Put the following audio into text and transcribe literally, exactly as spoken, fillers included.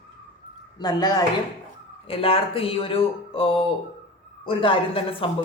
നല്ല കാര്യം. എല്ലാവർക്കും ഈ ഒരു ഒരു കാര്യം തന്നെ സംഭവിക്കും.